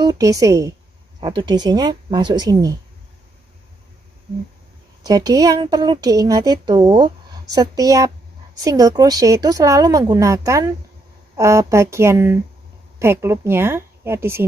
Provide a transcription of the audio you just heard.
DC. 1 DC-nya masuk sini. Jadi yang perlu diingat itu setiap single crochet itu selalu menggunakan bagian back loopnya ya di sini.